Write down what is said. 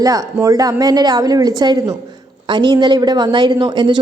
അല്ല, മോളുടെ അമ്മ എന്നെ രാവിലെ വിളിച്ചായിരുന്നു. അനി ഇന്നലെ ഇവിടെ വന്നായിരുന്നോ എന്ന്.